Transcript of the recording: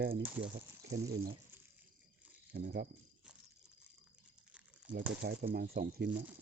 ค่นิดเดียวครับ แค่นี้เองครับ เห็นไหมครับ เราจะใช้ประมาณ2ชิ้นนะ